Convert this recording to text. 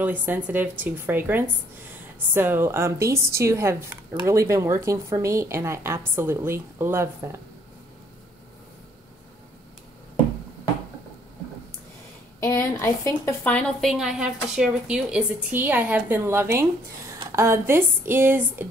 Really sensitive to fragrance. So these two have really been working for me, and I absolutely love them. And I think the final thing I have to share with you is a tea I have been loving. This is